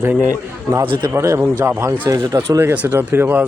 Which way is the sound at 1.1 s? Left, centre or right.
Right.